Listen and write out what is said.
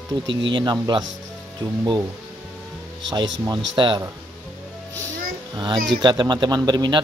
Itu tingginya 16, jumbo, size monster. Nah, jika teman-teman berminat